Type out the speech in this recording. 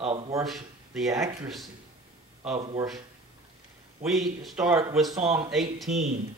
of worship, the accuracy of worship. We start with Psalm 18.